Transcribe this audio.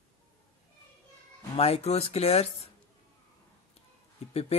माइक्रोस्क्लेयर्स, pipette.